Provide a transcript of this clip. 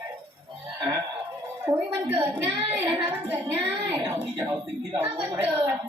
อ่ะ อุ้ยมันเกิดง่ายนะคะ มันเกิดง่าย ไม่เอาที่จะเอาสิ่งที่เรา ถ้าวันเกิด